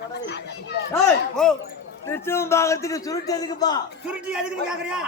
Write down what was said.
ஏய், ஓ. திருச்செந்தூர் பாக்கிறதுக்கு சுருட்டு எதுக்குப்பா? சுருட்டி எதுக்குன்னு கேக்குறியா?